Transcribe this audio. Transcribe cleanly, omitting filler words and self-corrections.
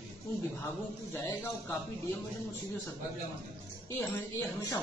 उन विभागों को जाएगा और copy DM madam और सीडीओ सर को। ये हमेशा।